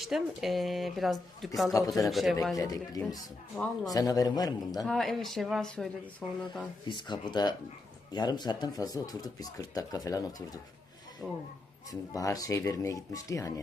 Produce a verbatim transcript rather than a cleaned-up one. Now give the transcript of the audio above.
Ee, biraz dükkanda Biz kapıda ne oturduk kadar bekledik Şevval'le birlikte. biliyor musun? Vallahi. Sen haberin var mı bundan? Ha evet, Şevval söyledi sonradan. Biz kapıda yarım saatten fazla oturduk, biz kırk dakika falan oturduk. Oo. Çünkü Bahar şey vermeye gitmişti ya hani.